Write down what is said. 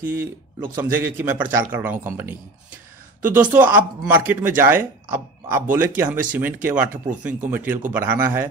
कि लोग समझेंगे कि मैं प्रचार कर रहा हूँ कंपनी की। तो दोस्तों आप मार्केट में जाए, आप बोले कि हमें सीमेंट के वाटर प्रूफिंग को मटेरियल को बढ़ाना है।